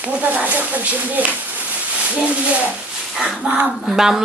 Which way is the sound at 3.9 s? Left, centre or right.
Centre.